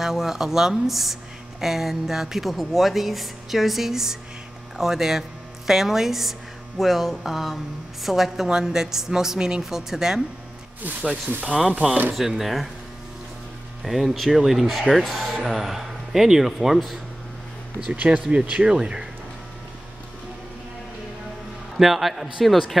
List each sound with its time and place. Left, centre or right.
0.0 s a woman's voice: centre
11.4 s a woman's voice: centre
13.8 s a woman's voice: centre
18.3 s speech: right
21.7 s a woman's voice: centre